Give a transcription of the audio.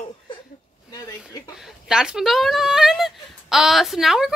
No, thank you. That's been going on. So now we're